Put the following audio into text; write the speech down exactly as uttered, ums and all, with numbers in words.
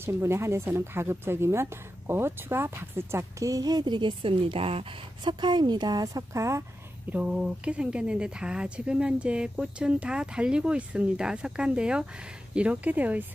분에 한해서는 가급적이면 꼭 추가 박스 짜기 해드리겠습니다. 석화입니다. 석화 이렇게 생겼는데 다 지금 현재 꽃은 다 달리고 있습니다. 석화인데요. 이렇게 되어 있습니다.